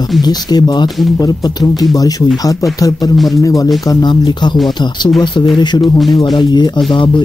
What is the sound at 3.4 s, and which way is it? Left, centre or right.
Music, left.